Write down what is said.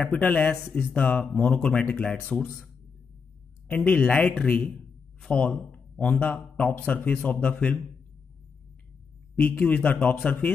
Capital S is the monochromatic light source and the light ray fall on the top surface of the film. PQ is the top surface.